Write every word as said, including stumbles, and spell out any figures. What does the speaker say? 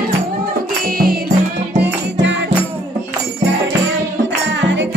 चलूंगी, ना भी चढ़ूंगी चढ़े उतार।